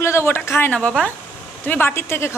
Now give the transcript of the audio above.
খুলে দেবো, ওটা খায় না বাবা, তুমি বাটির থেকে খাও।